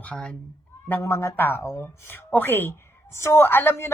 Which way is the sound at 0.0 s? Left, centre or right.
Left.